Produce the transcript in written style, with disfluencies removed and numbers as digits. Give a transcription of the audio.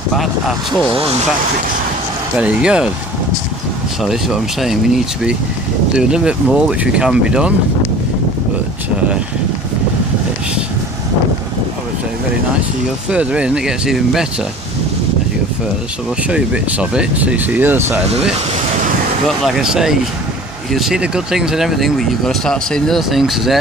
Bad at all. In fact, it's very good. So this is what I'm saying, we need to be doing a little bit more, which we can be done, but it's, I would say, very nice. As you go further in, it gets even better as you go further. So we'll show you bits of it, so you see the other side of it. But like I say, you can see the good things and everything, but you've got to start seeing the other things, because